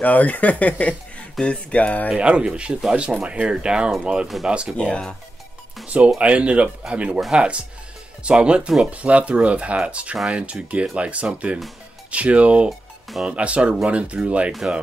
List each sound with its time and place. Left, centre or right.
0.0 s speech: left
1.4 s speech: centre
1.7 s speech: left
2.0 s speech: right
4.7 s speech: left
5.9 s speech: right
12.6 s music: centre
13.4 s speech: right